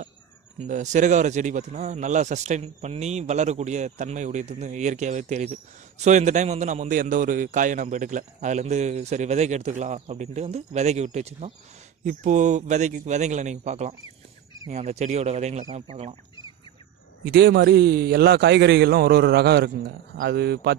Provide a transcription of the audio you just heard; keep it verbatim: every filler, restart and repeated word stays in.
இந்த சிறகாவரை செடி பார்த்திங்கன்னா நல்லா சஸ்டைன் பண்ணி வளரக்கூடிய தன்மை உடையது வந்து இயற்கையாகவே தெரியுது. ஸோ இந்த டைம் வந்து நம்ம வந்து எந்த ஒரு காயை நம்ம எடுக்கலை, அதுலேருந்து சரி விதைக்கு எடுத்துக்கலாம் அப்படின்ட்டு வந்து விதைக்கு விட்டு வச்சுருந்தோம். இப்போது விதைக்கு விதைங்களை நீங்கள் பார்க்கலாம், நீங்கள் அந்த செடியோட விதைங்களை தான் பார்க்கலாம். இதே மாதிரி எல்லா காய்கறிகளும் ஒரு ஒரு ரகம் இருக்குங்க. அது பார்த்து.